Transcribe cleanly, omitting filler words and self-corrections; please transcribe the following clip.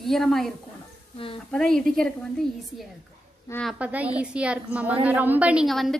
ஈரமாக இருக்கணும். அப்பதான் இடிக்கிறதுக்கு வந்து ஈஸியாக இருக்கும். அப்பதான் ஈஸியாக இருக்குமாமாங்க. ரொம்ப நீங்கள் வந்து.